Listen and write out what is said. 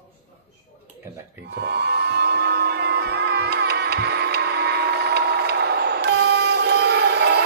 En dat klinkt raar.